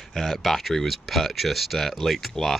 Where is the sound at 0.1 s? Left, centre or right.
Centre.